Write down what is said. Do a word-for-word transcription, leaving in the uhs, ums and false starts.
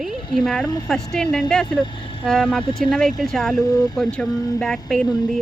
ఈ madam first ఏంటంటే అసలు ఆ, మాకు చిన్న వెహికల్ చాలు, కొంచెం బ్యాక్ పెయిన్ ఉంది.